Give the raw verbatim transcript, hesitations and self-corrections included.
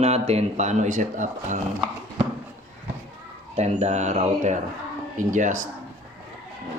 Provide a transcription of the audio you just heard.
Natin paano i-set up ang Tenda router in just.